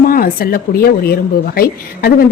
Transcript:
செல்லக்கூடிய ஒரு எறும்பு வகை. அது வந்து.